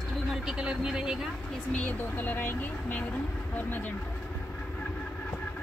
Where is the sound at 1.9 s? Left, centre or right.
Left.